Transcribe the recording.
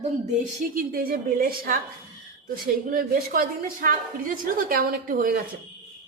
একদম দেশি কিন্তু এই যে বেলের শাক, তো সেইগুলো বেশ কয়েকদিনের শাক ফ্রিজে ছিল তো কেমন একটু হয়ে গেছে।